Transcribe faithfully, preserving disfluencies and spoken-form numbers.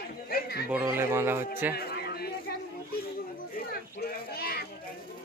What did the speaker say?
বড়লে বাঁধা হচ্ছে।